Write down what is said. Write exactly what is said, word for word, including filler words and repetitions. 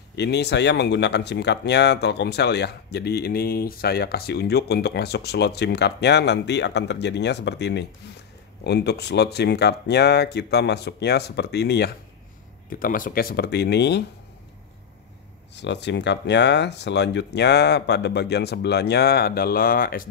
Ini saya menggunakan SIM cardnya Telkomsel ya. Jadi ini saya kasih unjuk untuk masuk slot SIM cardnya, nanti akan terjadinya seperti ini. Untuk slot SIM cardnya kita masuknya seperti ini ya. Kita masuknya seperti ini. Slot SIM cardnya. Selanjutnya pada bagian sebelahnya adalah S D.